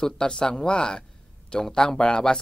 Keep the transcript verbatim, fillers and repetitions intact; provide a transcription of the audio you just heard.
สุดตรัสสั่งว่า จงตั้งบาราบัส